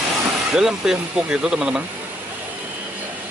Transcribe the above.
Dia lebih empuk gitu teman-teman.